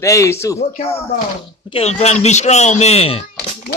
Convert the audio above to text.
Days too. What kind of ball? Look at him trying to be strong, man.